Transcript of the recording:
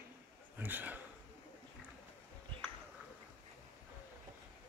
Także.